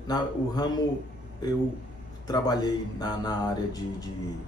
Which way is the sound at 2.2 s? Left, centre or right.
Centre.